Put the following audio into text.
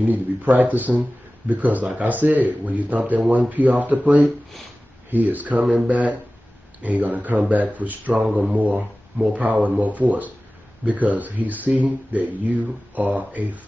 You need to be practicing because, like I said, when you thump that one pea off the plate, he is coming back, and he's going to come back for stronger, more power and more force, because he see that you are a